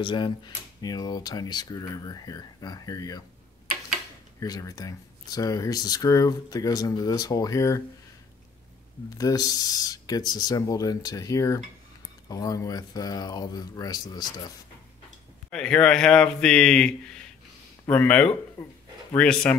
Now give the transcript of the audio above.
In. You need a little tiny screwdriver here. Here you go. Here's everything. So here's the screw that goes into this hole here. This gets assembled into here along with all the rest of the stuff. All right, here I have the remote reassembled.